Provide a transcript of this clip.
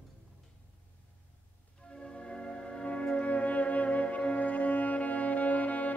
(no speech)